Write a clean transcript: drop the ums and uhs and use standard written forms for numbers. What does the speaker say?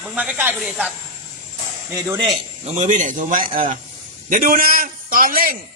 มึงมาใกล้ๆกูดิไอ้สัตว์ นี่ดูนี่ลงมือพี่เนี่ยซูมไว้เออเดี๋ยวดูนะ ตอนเร่ง